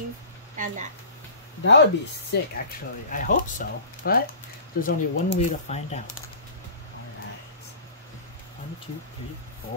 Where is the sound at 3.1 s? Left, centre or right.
Left.